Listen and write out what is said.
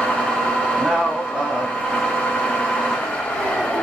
Now,